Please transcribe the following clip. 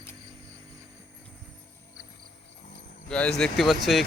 Guys দেখতে পাচ্ছ এই।